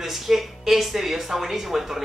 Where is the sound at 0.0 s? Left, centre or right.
Centre.